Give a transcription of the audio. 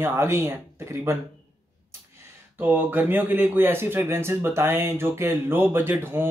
आ गई हैं तकरीबन, तो गर्मियों के लिए कोई ऐसी फ्रेग्रेंसेस बताएं जो कि लो बजट हों।